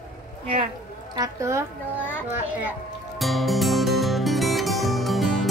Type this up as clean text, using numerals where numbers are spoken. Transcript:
Ya, satu, dua, tiga.